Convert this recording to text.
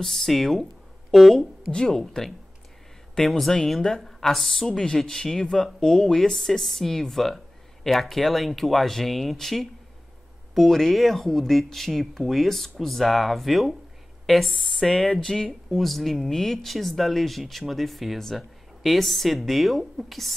Seu ou de outrem. Temos ainda a subjetiva ou excessiva. É aquela em que o agente, por erro de tipo escusável, excede os limites da legítima defesa. Excedeu o que